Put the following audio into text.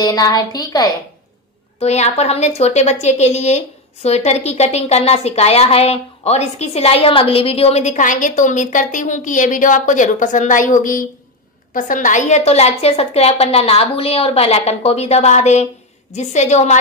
लेना है, ठीक है। तो यहाँ पर हमने छोटे बच्चे के लिए स्वेटर की कटिंग करना सिखाया है और इसकी सिलाई हम अगली वीडियो में दिखाएंगे। तो उम्मीद करती हूँ कि ये वीडियो आपको जरूर पसंद आई होगी। पसंद आई है तो लाइक से सब्सक्राइब करना ना भूलें और बेल आइकन को भी दबा दें, जिससे जो हमारे।